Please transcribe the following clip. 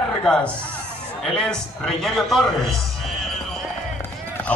Vargas. Él es Reinerio Torres.